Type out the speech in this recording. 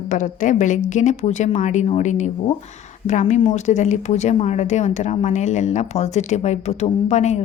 ಬರುತ್ತೆ. ಬೆಳಗ್ಗೆನೇ ಪೂಜೆ ಮಾಡಿ ನೋಡಿ ನೀವು. ಬ್ರಾಹ್ಮಿ ಮುಹೂರ್ತದಲ್ಲಿ ಪೂಜೆ ಮಾಡೋದೇ ಒಂಥರ ಮನೆಯಲ್ಲೆಲ್ಲ ಪಾಸಿಟಿವ್ ವೈಬು ತುಂಬಾ.